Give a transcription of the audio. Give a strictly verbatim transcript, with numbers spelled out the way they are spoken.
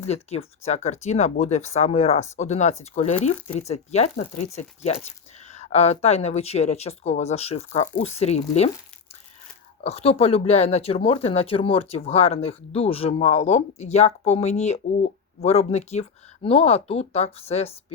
Підлітків ця картина буде в самий раз. одинадцять кольорів, тридцять п'ять на тридцять п'ять. Е, Тайна вечеря, часткова зашивка у сріблі. Хто полюбляє натюрморти, натюрмортів гарних дуже мало, як по мені, у виробників. Ну, а тут так все.